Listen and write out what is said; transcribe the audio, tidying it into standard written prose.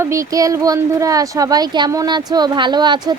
বিকেল বন্ধুরা, সবাই কেমন আছো? ভালো আছো?